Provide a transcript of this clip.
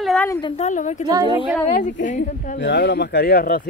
Dale, dale, intentalo, a ver qué tal. Dale, que la veas y que intentarlo. Mira, la mascarilla racista.